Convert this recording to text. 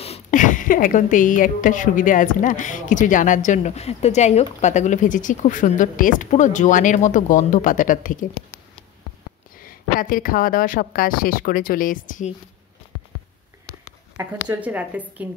এখন তো এই একটা সুবিধে আছে না কিছু জানার জন্য। তো যাই হোক, পাতাগুলো ভেজেছি, খুব সুন্দর টেস্ট, পুরো জোয়ানের মতো গন্ধ পাতাটার থেকে। রাতের খাওয়া দাওয়া সব কাজ শেষ করে চলে এসেছি। এখন চলছে রাতের স্কিন।